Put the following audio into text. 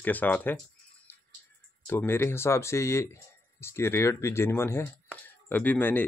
के साथ है। तो मेरे हिसाब से ये इसकी रेट भी जेन्युइन है। अभी मैंने।